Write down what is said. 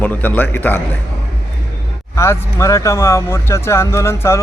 म्हणून त्यांना इथं आणलं आहे. आज मराठा मोर्चाचे आंदोलन चालू.